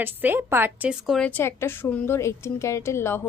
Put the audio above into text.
Purchase করেছে একটা সুন্দর 18 ক্যারেটের লহর।